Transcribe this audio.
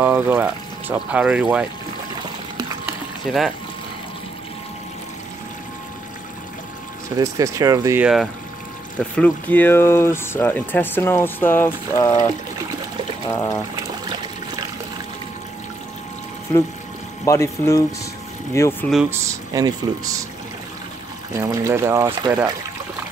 All go out. It's all powdery white. See that? So this takes care of the fluke gills, intestinal stuff, fluke, body flukes, gill flukes, any flukes. Yeah, I'm gonna let that all spread out.